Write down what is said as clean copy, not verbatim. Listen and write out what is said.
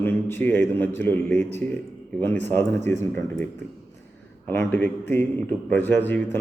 నుంచి 5 మధ్యలో లేచి ఇవన్నీ సాధన చేసినటువంటి వ్యక్తి. అలాంటి వ్యక్తి ఇటు ప్రజా జీవితంలో.